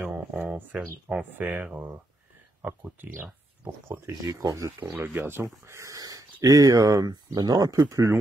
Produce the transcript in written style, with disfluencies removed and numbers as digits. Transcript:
En fer à côté, hein, pour protéger quand je tonds le gazon. Et maintenant, un peu plus loin.